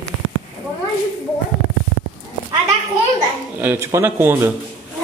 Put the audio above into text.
Uma jiboia. Anaconda. É tipo anaconda.